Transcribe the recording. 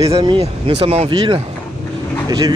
Les amis, nous sommes en ville et j'ai vu